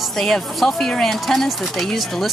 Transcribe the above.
They have fluffier antennas that they use to listen.